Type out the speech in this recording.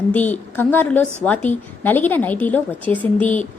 అంది. కంగారులో స్వాతి నలిగిన నైటీలో వచ్చేసింది.